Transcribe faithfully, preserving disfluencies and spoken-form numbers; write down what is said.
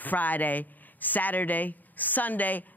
Friday, Saturday, Sunday,